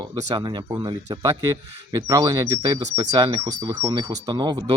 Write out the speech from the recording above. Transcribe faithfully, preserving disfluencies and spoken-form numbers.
досягнення повноліття, так і відправлення дітей до спеціальних виховних установ до.